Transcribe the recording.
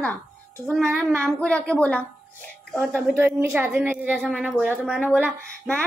तो फिर मैंने मैम को जाके बोला, और तभी तो इंग्लिश आती नहीं थी जैसा मैंने बोला, तो मैंने बोला मैम।